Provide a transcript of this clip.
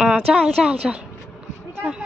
ଚାଲ, ଚାଲ, ଚାଲ।